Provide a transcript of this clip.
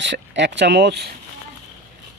1 চামচ।